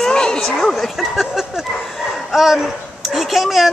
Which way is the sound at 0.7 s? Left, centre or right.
Centre.